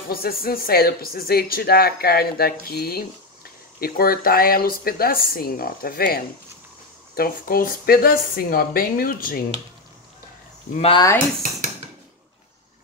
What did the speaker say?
Vou ser sincera, eu precisei tirar a carne daqui e cortar ela os pedacinhos, ó, tá vendo? Então ficou os pedacinhos, ó, bem miudinho. Mas